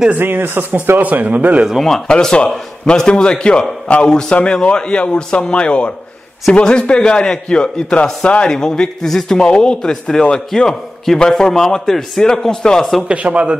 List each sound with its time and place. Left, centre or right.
0.2 s speech: right
1.0 s speech: right
1.8 s a man's voice: centre
2.0 s a man's voice: left
3.9 s speech: left
4.5 s a man's voice: left
8.5 s a man's voice: centre
13.1 s speech: right